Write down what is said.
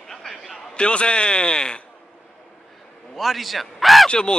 出ません。終わりじゃん。じゃあもう。